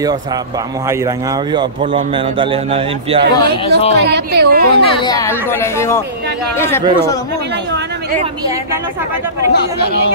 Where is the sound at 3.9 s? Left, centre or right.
Right.